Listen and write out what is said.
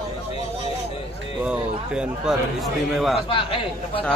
Wow, Denver istimewa.